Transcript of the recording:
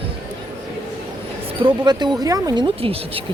Спробувати угря мені, ну трішечки.